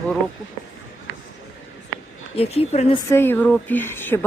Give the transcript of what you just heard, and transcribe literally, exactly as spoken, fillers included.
Року, який принесе Європі ще.